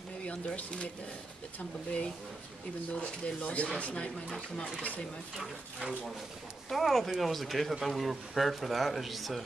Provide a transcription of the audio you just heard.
Maybe underestimate the Tampa Bay, even though they lost last night, might not come out with the same effort. No, I don't think that was the case. I thought we were prepared for that. It's just